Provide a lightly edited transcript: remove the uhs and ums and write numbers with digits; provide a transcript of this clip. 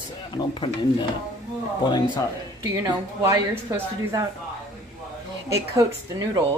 I don't put it in the boiling salt. Do you know why you're supposed to do that? It coats the noodles.